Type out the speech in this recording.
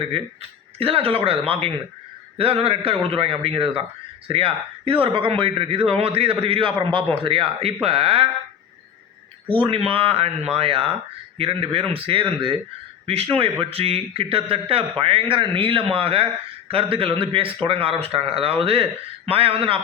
இருக்குது. இதெல்லாம் சொல்லக்கூடாது மார்க்கிங்னு. இதெல்லாம் சொன்னால் ரெட் கார்டு கொடுத்துருவாங்க அப்படிங்கிறது தான். சரியா? இது ஒரு பக்கம் போயிட்டு இருக்கு. இது த்ரீ இதை பற்றி விரிவாக அப்புறம் பார்ப்போம். சரியா? இப்போ பூர்ணிமா அண்ட் மாயா இரண்டு பேரும் சேர்ந்து விஷ்ணுவை பற்றி கிட்டத்தட்ட பயங்கர நீளமாக கருத்துக்கள் வந்து பேச தொடங்க ஆரம்பிச்சிட்டாங்க. அதாவது மாயா வந்து நான்